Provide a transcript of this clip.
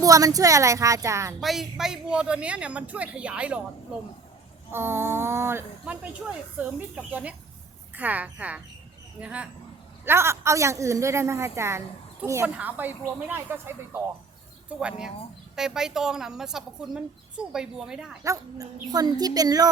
บัวมันช่วยอะไรคะอาจารย์ ใบบัวตัวเนี้ยเนี่ยมันช่วยขยายหลอดลม อ๋อ มันไปช่วยเสริมฤทธิ์กับตัวเนี้ย ค่ะค่ะ เนี่ยฮะ แล้วเอาอย่างอื่นด้วยได้ไหมคะอาจารย์ ทุกคนหาใบบัวไม่ได้ก็ใช้ใบตอง ทุกวันเนี้ยแต่ใบตองน่ะมันสรรพคุณมันสู้ใบบัวไม่ได้ แล้วคนที่เป็นโรค